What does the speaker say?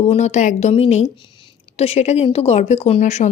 প্রবণতা একদমই নেই, তো সেটা কিন্তু গর্ভে কন্যা।